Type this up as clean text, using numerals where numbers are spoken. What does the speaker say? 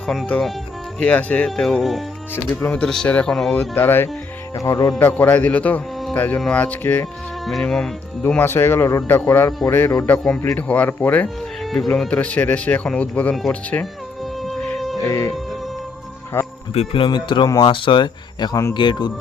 এখন তো ইয়ে আছে, তো বিপ্লব মিত্র স্যার এখন ও দ্বারায় এখন রোডটা করাই দিল, তো তাই জন্য আজকে মিনিমাম 2 মাস হয়ে গেল রোডটা করার পরে, রোডটা কমপ্লিট হওয়ার পরে বিপ্লব মিত্র স্যার এসে এখন উদ্বোধন করছে। এই বিপ্লব মিত্র মহাশয় এখন গেট।